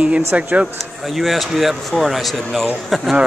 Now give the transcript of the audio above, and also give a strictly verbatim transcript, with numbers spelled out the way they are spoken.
Insect jokes? Uh, you asked me that before and I said no. All right.